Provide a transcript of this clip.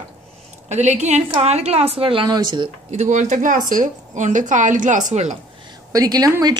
അതിലേക്ക് ഞാൻ 1/4 ഗ്ലാസ് വെള്ളമാണ് ഒഴിച്ചത്. ഇതുപോലത്തെ ഗ്ലാസ് കൊണ്ട് 1/4 ഗ്ലാസ് വെള്ളം. ഒരിക്കലും.